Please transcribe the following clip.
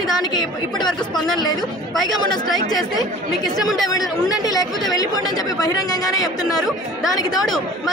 దానికి ఇప్పటి వరకు స్పందన లేదు. పైగా మొన్న స్ట్రైక్ చేస్తే మీకు ఇష్టం ఉంటే ఉండండి, లేకపోతే వెళ్ళిపోండి అని చెప్పి బహిరంగంగానే చెప్తున్నారు. దానికి తోడు.